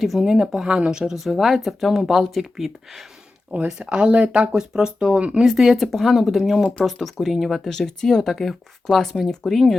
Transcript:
Вони непогано вже розвиваються в цьому Baltic Pit. Ось, але так ось просто, мені здається, погано буде в ньому просто вкорінювати живці, отак як в Класмані вкорінюю.